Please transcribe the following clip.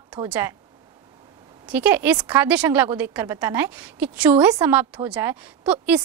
हो जाए, ठीक है, इस खाद्य श्रृंखला को देखकर बताना है कि चूहे समाप्त हो जाए तो इस।